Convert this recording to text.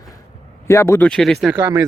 Я буду челюсниками.